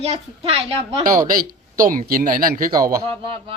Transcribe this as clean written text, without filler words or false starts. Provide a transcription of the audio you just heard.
ยะสุดท้ายแล้วบ่ เจ้าได้ต้มกินไอ้นั่นคือเก่าบ่ บ่บ่บ่